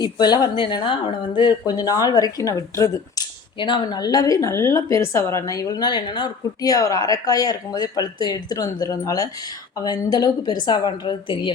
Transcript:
இப்போல்லாம் வந்து என்னென்னா அவனை வந்து கொஞ்ச நாள் வரைக்கும் நான் விட்டுறது. ஏன்னா அவன் நல்லாவே நல்லா பெருசாக வரான். நான் இவ்வளோ நாள் என்னென்னா ஒரு குட்டியாக ஒரு அரைக்காயாக இருக்கும்போதே பழுத்து எடுத்துகிட்டு வந்துடுறதுனால அவன் இந்தளவுக்கு பெருசாவான்றது தெரியலை.